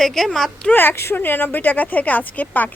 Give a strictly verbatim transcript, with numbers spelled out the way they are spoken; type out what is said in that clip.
থেকে মাত্র একশো নিরানব্বই টাকা থেকে আজকে।